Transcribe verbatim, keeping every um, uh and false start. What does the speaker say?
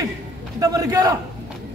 قدام الرجالة.